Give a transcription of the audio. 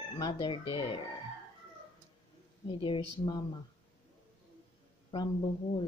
Mother there. My dearest mama. From Bohol.